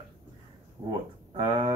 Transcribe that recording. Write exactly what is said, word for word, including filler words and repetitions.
Вот.